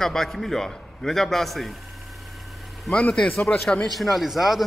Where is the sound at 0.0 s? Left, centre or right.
Centre.